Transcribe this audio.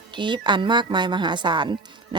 Gift อันมากมายมหาศาล